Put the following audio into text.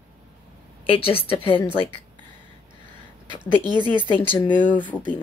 It just depends, like, the easiest thing to move will be